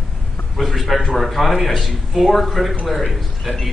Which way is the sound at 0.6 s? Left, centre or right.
Centre.